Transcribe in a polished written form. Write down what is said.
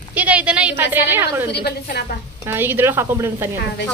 ಈಗ ಇದನ್ನ ಈ ಪಾತ್ರೆಯಲ್ಲಿ ಹಾಕೊಳ್ಳೋಣ. ಈಗ ಇದ್ರೊಳಗೆ ಹಾಕೊಂಡ್ಬಿಡೋಣ ತನಿ.